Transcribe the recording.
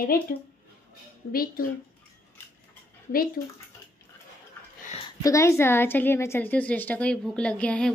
बेटू बेटू बेटू। तो गाइज़ चलिए मैं चलती हूँ, श्रेष्ठा को भी भूख लग गया है।